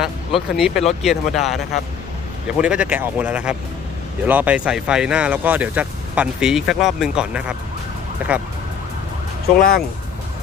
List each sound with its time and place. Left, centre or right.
0.0 s speech: centre
9.6 s speech: left